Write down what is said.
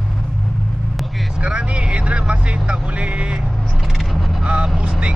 Okey, sekarang ni Adrian masih tak boleh boosting.